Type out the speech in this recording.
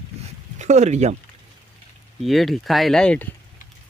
ఓరియం ఏటి కాయలా ఏటి?